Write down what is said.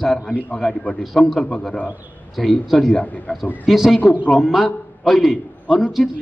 हामी अगाडि बढ्ने सङ्कल्प गरेर चाहिँ चलिराखेका छौँ। त्यसैको क्रममा अहिले अनुचित।